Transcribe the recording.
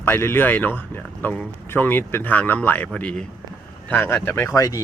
ไปเรื่อยๆเนาะเนี่ยตรงช่วงนี้เป็นทางน้ำไหลพอดี ทางอาจจะไม่ค่อยดี